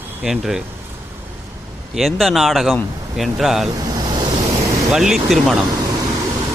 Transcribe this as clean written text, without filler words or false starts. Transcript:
என்று. எந்த நாடகம் என்றால் வள்ளி திருமணம்.